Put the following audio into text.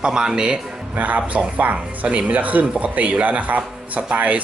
ประมาณนี้นะครับสองฝั่งสนิมมันจะขึ้นปกติอยู่แล้วนะครับ สไตล์